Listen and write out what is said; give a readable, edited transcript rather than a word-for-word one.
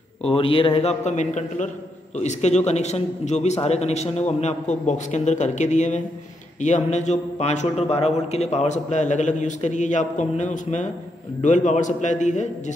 और ये रहेगा आपका मेन कंट्रोलर। तो इसके जो कनेक्शन, जो भी सारे कनेक्शन है वो हमने आपको बॉक्स के अंदर करके दिए हुए हैं। ये हमने जो 5 वोल्ट और 12 वोल्ट के लिए पावर सप्लाई अलग अलग यूज़ करी है, या आपको हमने उसमें dual power supply दी है।